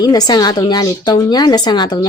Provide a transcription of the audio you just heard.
25 3 လီ 3 25 3။